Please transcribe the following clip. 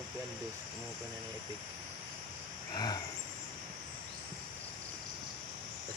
Aldos, mo pa na na epic.